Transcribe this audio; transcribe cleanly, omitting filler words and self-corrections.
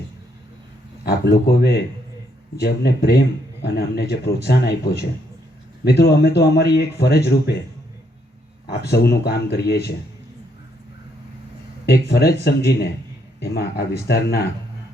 આપ લોકોએ જે અમને પ્રેમ અને અમને જે પ્રોત્સાહન આપ્યો છે, મિત્રો, અમે તો અમારી એક ફરજ રૂપે આપ સૌનું કામ કરીએ છીએ. એક ફરજ સમજીને એમાં આ વિસ્તારના.